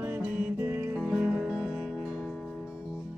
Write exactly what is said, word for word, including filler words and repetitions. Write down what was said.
Any day.